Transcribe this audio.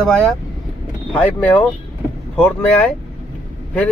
दबाया, 5 में हो, फोर्थ में आए, फिर।